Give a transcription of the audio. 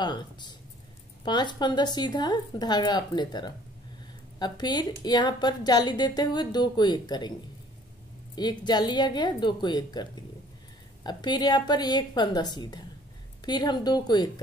5, 5 फंदा सीधा, धागा अपने तरफ। अब फिर यहाँ पर जाली देते हुए 2 को 1 करेंगे, एक जाली आ गया, 2 को 1 कर दिए। अब फिर यहाँ पर एक फंदा सीधा, फिर हम 2 को 1।